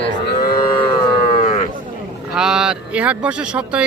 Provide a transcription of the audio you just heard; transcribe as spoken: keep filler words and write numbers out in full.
আর এ হাট বসে সপ্তাহে।